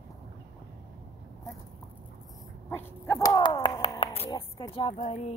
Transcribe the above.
Break. Good boy. Yes, good job, buddy.